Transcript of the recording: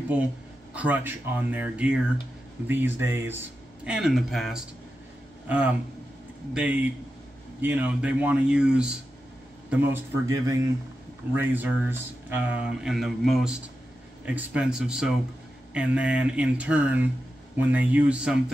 People crutch on their gear these days and in the past. They want to use the most forgiving razors and the most expensive soap, and then in turn, when they use something